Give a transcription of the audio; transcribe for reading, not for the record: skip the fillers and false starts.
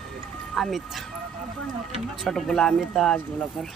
अमित, छोटू बुला अमित आज ढोला पर।